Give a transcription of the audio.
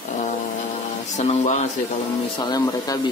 Seneng banget sih kalau misalnya mereka.